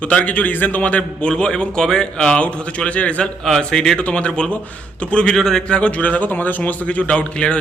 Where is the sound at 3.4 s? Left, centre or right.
Centre.